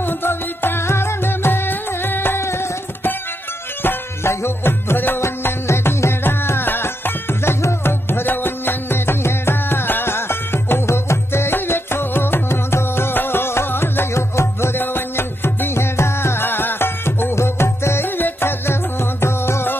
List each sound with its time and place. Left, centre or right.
0.0 s music: left